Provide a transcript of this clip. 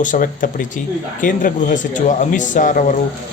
ವ್ಯಕ್ತಪಡಿಸಿ ಕೇಂದ್ರ ಗೃಹ ಸಚಿವ ಅಮಿತ್ ಶಾ ರವರು.